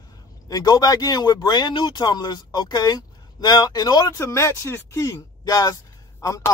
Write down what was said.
And go back in with brand new tumblers, okay? Now, in order to match his key, guys, I